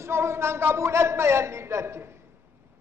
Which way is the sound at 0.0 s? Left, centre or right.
Right.